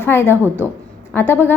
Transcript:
फायदा होतो. आता बघा.